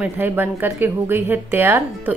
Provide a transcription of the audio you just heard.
मिठाई बन करके हो गई है तैयार। तो